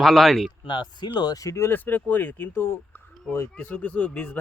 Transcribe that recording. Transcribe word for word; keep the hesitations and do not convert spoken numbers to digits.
ভালো হয়নি? না, ছিল, শিডিউল স্প্রে করি, কিন্তু ওই কিছু কিছু বীজ।